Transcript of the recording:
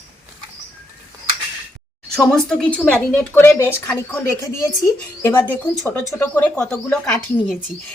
সমস্ত কিছু ম্যারিনেট করে বেশ খানিকক্ষণ রেখে দিয়েছি। এবার দেখুন ছোট ছোট করে কতগুলো কাঠি নিয়েছি।